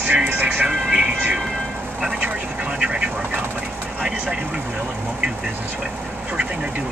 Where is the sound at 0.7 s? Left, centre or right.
Centre.